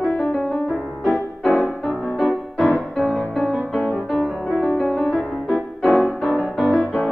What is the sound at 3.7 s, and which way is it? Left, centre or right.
Music, left.